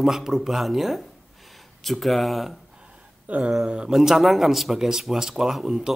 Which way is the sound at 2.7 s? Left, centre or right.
Centre.